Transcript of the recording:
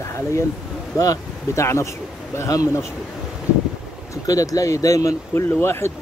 حاليا بقى بتاع نفسه، بقى هم نفسه. عشان كده تلاقي دايما كل واحد.